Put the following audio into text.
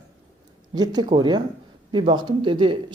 Gittik oraya. Bir baktım dedi.